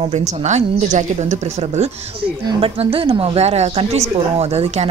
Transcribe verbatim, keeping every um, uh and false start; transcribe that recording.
அப்படின்னு சொன்னால் இந்த ஜாக்கெட் வந்து ப்ரிஃபரபிள். பட் வந்து நம்ம வேறு கண்ட்ரிஸ் போகிறோம், அதாவது கேனடா.